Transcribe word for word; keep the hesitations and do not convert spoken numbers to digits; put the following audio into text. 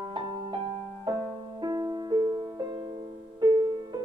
(no speech)